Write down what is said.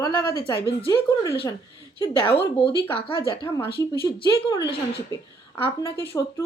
লাগাতে চাইবেন, যে কোনো রিলেশন, সে দেওর, বৌদি, কাকা, জ্যাঠা, মাসি, পিসি, যে কোনো রিলেশনশিপে আপনাকে শত্রু।